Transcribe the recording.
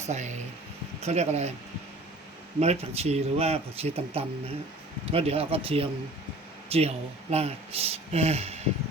ใส่ เขาเรียกอะไร เมล็ดผักชีหรือว่าผักชีตำๆนะฮะแล้วเดี๋ยวเอากระเทียม เจียวราด